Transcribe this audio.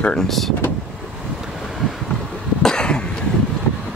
Curtains.